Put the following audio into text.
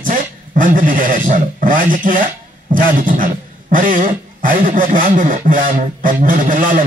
మంత్రిని చేసేసాడు, రాజకీయ జాబ్ ఇచ్చినాడు. మరి 5 కోట్ల ఆంధ్రులు 13 జిల్లాల్లో.